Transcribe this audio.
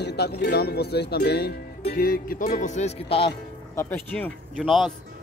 A gente está convidando vocês também, que todos vocês que tá pertinho de nós,